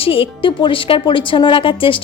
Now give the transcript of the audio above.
একটু পরিষ্কার পরিচ্ছন্ন রাখার চেষ্টা।